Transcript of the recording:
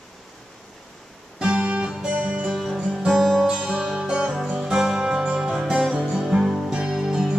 (no speech)